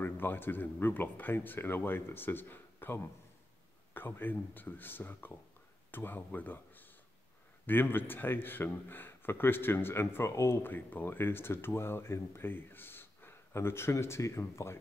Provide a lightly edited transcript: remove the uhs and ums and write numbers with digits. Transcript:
Invited in. Rublev paints it in a way that says, come, come into this circle, dwell with us. The invitation for Christians and for all people is to dwell in peace. And the Trinity invites.